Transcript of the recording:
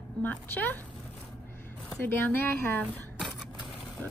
Matcha. So down there I have